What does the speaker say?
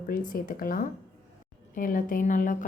சேர்த்துக்கலாம். எல்லாத்தையும் நல்லா.